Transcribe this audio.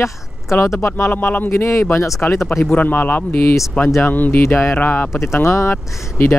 Ya, kalau tempat malam-malam gini banyak sekali tempat hiburan malam di sepanjang di daerah Petitenget, di